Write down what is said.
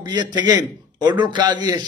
Biyo tegeen oo dhulkaagii.